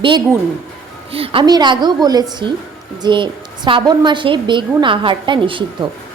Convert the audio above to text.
বেগুন, আমি এর আগেও বলেছি যে শ্রাবণ মাসে বেগুন আহারটা নিষিদ্ধ।